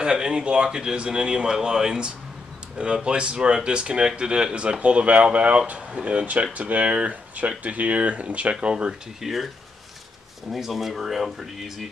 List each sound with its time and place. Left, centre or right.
0.0 s speech: right
9.2 s speech: centre
10.5 s speech: centre